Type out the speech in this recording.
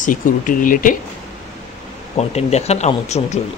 Security related content দেখার আমন্ত্রণ রইল।